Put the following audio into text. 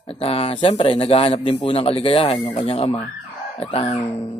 At siyempre, naghahanap din po ng kaligayahan yung kanyang ama. At ang